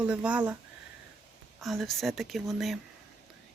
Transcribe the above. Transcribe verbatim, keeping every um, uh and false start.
Поливала, але все-таки вони.